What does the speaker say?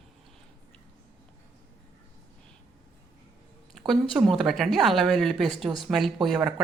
కొంచెం మూత పెట్టండి, అల్లం వెల్లుల్లి పేస్ట్ స్మెల్ పోయే వరకు.